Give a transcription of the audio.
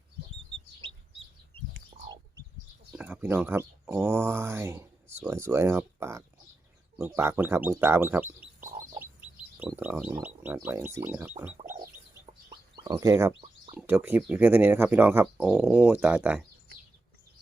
นะครับ พี่น้องครับ โอ้ย สวยๆ นะครับ ปาก เบิ่งปากเพิ่นครับ เบิ่งตาเพิ่นครับ ผมต้องเอานี่มางัดไว้จังซี่นะครับ โอเคครับ จบคลิปเพียงเท่านี้นะครับ พี่น้องครับ โอ้ ตายตาย